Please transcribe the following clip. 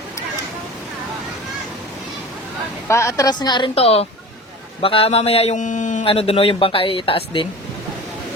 Paatras nga rin to oh. Baka mamaya yung ano doon oh, yung bangka ay itaas din.